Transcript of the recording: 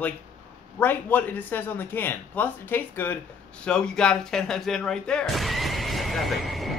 Right what it says on the can. Plus, it tastes good, so you got a 10 out of 10 right there. That's epic.